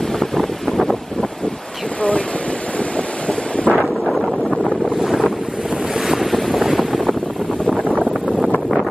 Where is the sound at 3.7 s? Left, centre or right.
Centre.